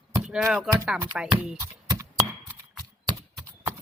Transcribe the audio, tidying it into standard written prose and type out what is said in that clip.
แล้วเราก็ตำไปอีก